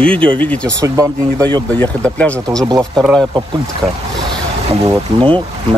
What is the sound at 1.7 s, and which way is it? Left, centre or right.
Speech, centre.